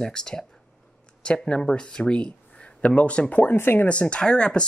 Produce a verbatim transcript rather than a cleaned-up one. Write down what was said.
Next tip. Tip number three. The most important thing in this entire episode.